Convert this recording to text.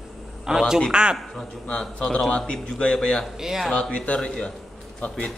Jumat. Sholat Jumat, sholat rawatib juga ya Pak ya. Iya. Sholat witir ya. Sholat witir.